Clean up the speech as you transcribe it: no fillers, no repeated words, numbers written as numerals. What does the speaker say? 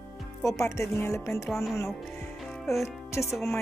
O parte din ele pentru anul nou. Ce să vă mai